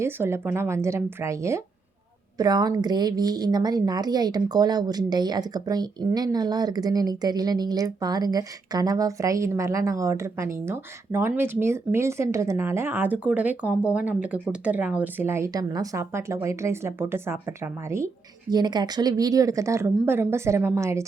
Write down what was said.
சொல்லப்போனால் வஞ்சரம் fry, prawn gravy, இந்த மாதிரி நிறைய ஐட்டம், கோலா உருண்டை, அதுக்கப்புறம் என்னென்னலாம் இருக்குதுன்னு எனக்கு தெரியல, நீங்களே பாருங்கள். கனவா ஃப்ரை, இந்த மாதிரிலாம் நாங்கள் ஆர்டர் பண்ணியிருந்தோம். நான்வெஜ் மீல்ஸுன்றதுனால அது கூடவே காம்போவாக நம்மளுக்கு கொடுத்துட்றாங்க ஒரு சில ஐட்டம்லாம் சாப்பாட்டில் ஒயிட் ரைஸில் போட்டு சாப்பிட்ற மாதிரி. எனக்கு ஆக்சுவலி வீடியோ எடுக்க தான் ரொம்ப ரொம்ப சிரமமாக ஆயிடுச்சு.